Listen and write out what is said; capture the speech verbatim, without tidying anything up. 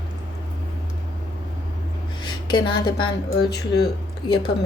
Genelde ben ölçülü yapamıyorum.